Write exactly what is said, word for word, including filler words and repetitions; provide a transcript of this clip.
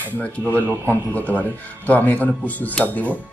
আপনারা কীভাবে load control করতে পারেন। তো আমি এখানে পুশ সুইচ চাপ দিব।